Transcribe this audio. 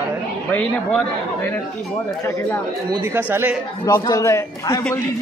भाई ने बहुत मेहनत की, बहुत अच्छा खेला। मुंह दिखा साले, ब्लॉग चल रहा है। हाय बोल दीजिए।